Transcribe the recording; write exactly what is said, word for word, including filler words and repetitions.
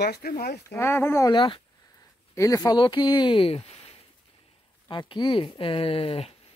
Acho que tem mais. Tem Ah, vamos lá olhar. Ele falou que aqui é...